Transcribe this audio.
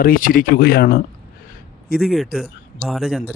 അറിയിച്ചിരിക്കുകയാണ്. ഇത് കേട്ട് ബാലചന്ദ്രൻ.